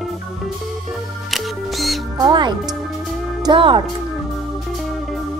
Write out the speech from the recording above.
Light, dark.